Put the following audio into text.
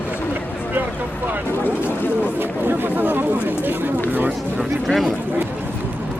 Вертикально?